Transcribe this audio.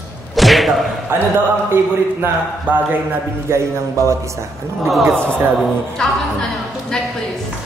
Ayan daw. Ano daw ang favorite na bagay na binigay ng bawat isa? Anong hindi ko gets yung sinabi ni Sa akin, ano, necklace.